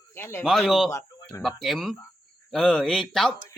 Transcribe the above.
หมออยู่ บักเข็ม อีจ๊อบ